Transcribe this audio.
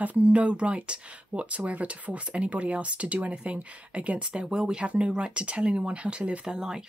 Have no right whatsoever to force anybody else to do anything against their will. We have no right to tell anyone how to live their life.